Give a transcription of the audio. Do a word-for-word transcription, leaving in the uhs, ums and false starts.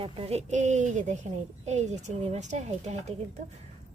আপনারা এই যে দেখেন, এই এই যে চিংড়ি মাছটা হাইটে হাইটে কিন্তু।